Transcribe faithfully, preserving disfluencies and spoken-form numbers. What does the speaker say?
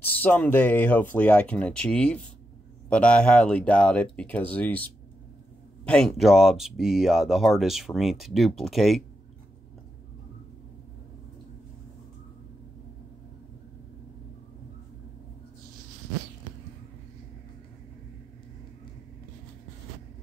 Someday, hopefully, I can achieve, but I highly doubt it because these paint jobs be uh, the hardest for me to duplicate.